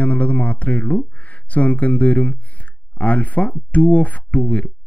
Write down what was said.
എന്നുള്ളത് മാത്രമേ ഉള്ളൂ. സോ നമുക്ക് എന്ത് വരും? ആൽഫ 2 ഓഫ് 2 വരും.